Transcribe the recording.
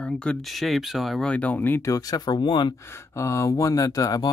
In good shape, so I really don't need to, except for one that I bought.